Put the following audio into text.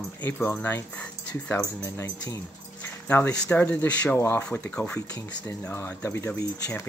April 9th, 2019. Now, they started the show off with the Kofi Kingston WWE Champion.